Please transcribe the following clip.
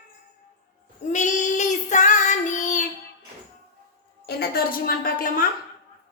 மில்லிசானி. என்ன தர்ஜுமான் பார்க்கலாமா?